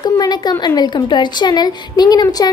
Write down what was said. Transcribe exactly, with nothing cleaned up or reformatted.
வணக்கம் and welcome to our channel. நீங்கள் நம்ம சேனல்.